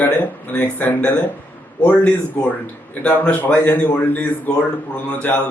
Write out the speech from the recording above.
মানে এক্স হ্যান্ডেলে। Old is gold, এটা আমরা সবাই জানি, old is gold, পুরোনো চাল।